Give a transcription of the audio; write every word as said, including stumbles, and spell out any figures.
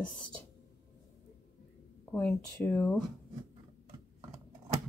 Just going to